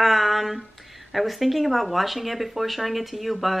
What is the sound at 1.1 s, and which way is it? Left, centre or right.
Speech, centre.